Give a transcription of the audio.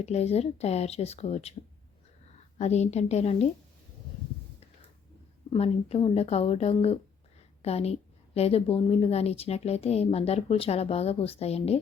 Fertiliser తయారు చేసుకోవచ్చు. అదేంటంటేనండి, మన ఇంట్లో ఉండే కౌడంగ్ కానీ లేదా బోన్ మీల్ కానీ ఇచ్చినట్లయితే మందార పూలు చాలా బాగా పూస్తాయండి.